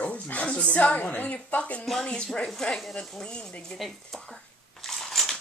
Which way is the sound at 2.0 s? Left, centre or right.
Centre.